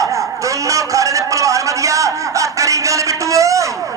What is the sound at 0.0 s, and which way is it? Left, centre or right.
A man's voice, right.